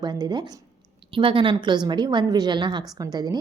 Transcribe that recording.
ಬಂದಿದೆ. ಇವಾಗ ನಾನು ಕ್ಲೋಸ್ ಮಾಡಿ ಒಂದು ವಿಷಲ್ನ ಹಾಕ್ಸ್ಕೊತಾ ಇದ್ದೀನಿ.